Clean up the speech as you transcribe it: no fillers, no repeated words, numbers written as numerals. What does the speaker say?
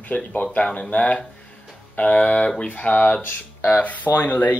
Completely bogged down in there. We've had finally